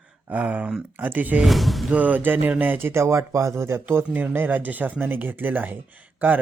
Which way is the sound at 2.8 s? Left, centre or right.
Right.